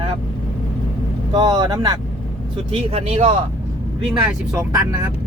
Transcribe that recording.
นะครับ ก็น้ำหนักสุทธิคันนี้ก็วิ่งได้ 12 ตันนะครับ